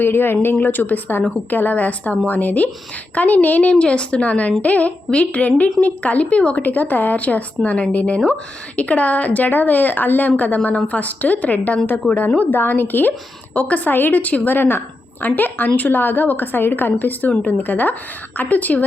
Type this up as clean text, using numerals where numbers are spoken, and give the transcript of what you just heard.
Video ఎండింగ్లో చూపిస్తాను hook ఎలా వేస్తాము అనేది. కానీ నేనేం చేస్తున్నానంటే వీటి రెండింటిని కలిపి ఒకటిగా తయారు చేస్తున్నానండి. నేను ఇక్కడ జడ అల్లాం కదా మనం ఫస్ట్ థ్రెడ్ అంతా కూడాను, దానికి ఒక సైడ్ చివరన అంటే అంచులాగా ఒక సైడ్ కనిపిస్తూ ఉంటుంది కదా, అటు చివర.